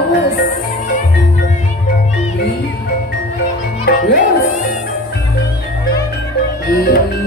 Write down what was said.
Yes.